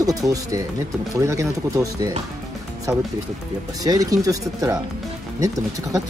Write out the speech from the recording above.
とこ通して、ネットのこれだけのとこ通してサーブってる人って、やっぱ試合で緊張しちゃったらネットめっちゃかかっち